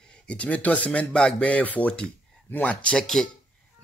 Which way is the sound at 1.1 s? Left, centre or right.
Centre.